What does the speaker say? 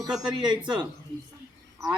कुठंतरी यायचं.